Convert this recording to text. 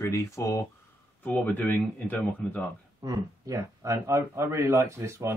Really for what we're doing in Don't Walk in the Dark. Yeah, and I really liked this one.